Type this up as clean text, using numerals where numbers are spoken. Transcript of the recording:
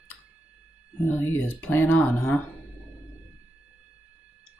Well, he is playing on, huh?